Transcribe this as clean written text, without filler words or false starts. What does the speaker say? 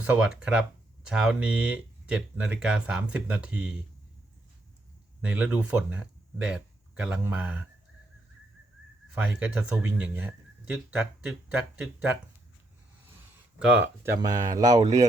สวัสดีครับ เช้านี้7:30 น.ในฤดูฝนนะ แดดกำลังมา ไฟก็จะสวิงอย่างเงี้ย จึกจัก จึกจัก จึกจัก ก็จะมาเล่าเรื่อง